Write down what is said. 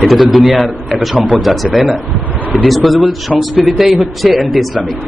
এটা তো দুনিয়ার একটা সম্পদ যাচ্ছে, তাই না? ডিসপোজেবল সংস্কৃতিটাই হচ্ছে অ্যান্টি ইসলামিক।